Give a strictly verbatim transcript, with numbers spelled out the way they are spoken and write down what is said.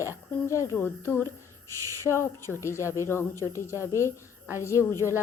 এখন যা রোদ্দুর, সব চটে যাবে, রং চটে যাবে। আর যে উজলা।